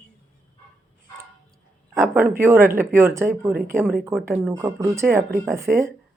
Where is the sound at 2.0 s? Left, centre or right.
Centre.